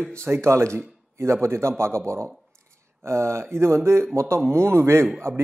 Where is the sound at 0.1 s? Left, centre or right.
Right.